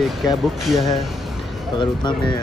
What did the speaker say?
एक cab book किया है, अगर उतना में।